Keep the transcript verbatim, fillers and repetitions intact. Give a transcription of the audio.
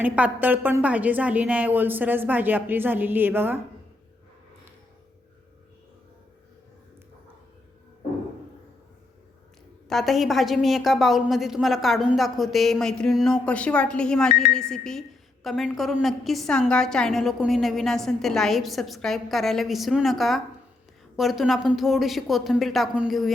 आणि पातळ पण भाजी झाली नाही, ओलसरच भाजी आपली झालेली आहे बघा. तर आता ही भाजी मी एका बाउलमध्ये तुम्हाला काढून दाखवते. मैत्रिणींनो, कशी वाटली ही माझी रेसिपी कमेंट करून नक्कीच सांगा. चॅनलला कोणी नवीन असेल तर लाईक सबस्क्राईब करायला विसरू नका. वरतून आपण थोडीशी कोथिंबीर टाकून घेऊया.